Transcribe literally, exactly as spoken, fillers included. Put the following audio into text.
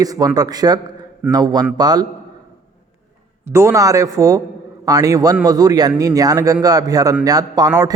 वनरक्षक, नऊ वनपाल, दोन R F O आणि वनमजूर यांनी ज्ञानगंगा अभयारण्यात पाणवठ्या.